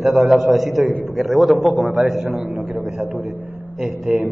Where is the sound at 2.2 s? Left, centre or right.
Right.